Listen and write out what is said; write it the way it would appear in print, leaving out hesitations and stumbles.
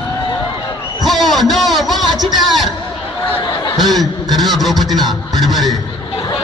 ಹೋ ನೋ ವಾ ಚಿಟರ್. ಏಯ್, ಕರೀರೋ ದ್ರೌಪದಿನ ಬಿಡಬೇಡಿ.